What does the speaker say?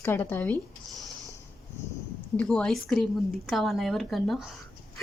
కడతావి. ఇదిగో ice cream ఉంది, కావాలా ఎవరికన్నా?